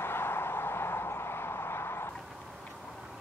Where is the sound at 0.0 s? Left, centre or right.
Left.